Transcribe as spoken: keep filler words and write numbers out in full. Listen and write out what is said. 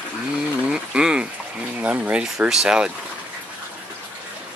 Mm-mm. I'm ready for a salad.